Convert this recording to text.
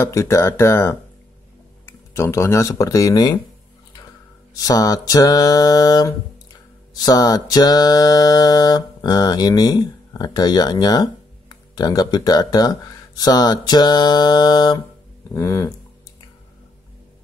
Tidak ada. Contohnya seperti ini. Saja, saja. Nah, ini ada ya-nya, dianggap tidak ada. Saja.